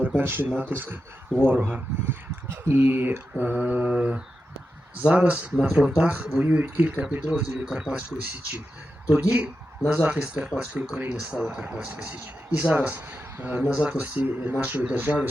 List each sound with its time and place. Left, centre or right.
0.0 s speech: right
5.5 s speech: centre
5.9 s speech: right
7.9 s speech: right
11.0 s speech: right
11.3 s speech: centre
13.7 s speech: centre
14.0 s speech: right